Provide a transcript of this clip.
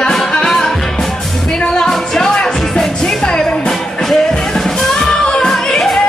It's been a long show, she said, "Gee, baby."